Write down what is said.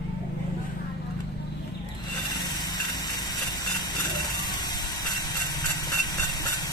(no speech)